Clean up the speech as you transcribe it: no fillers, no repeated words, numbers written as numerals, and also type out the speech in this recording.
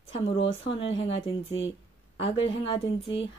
참으로 선을 행하든지 악을 행하든지.